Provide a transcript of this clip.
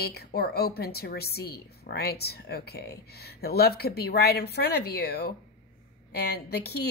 Or open to receive, right? Okay. The love could be right in front of you. And the key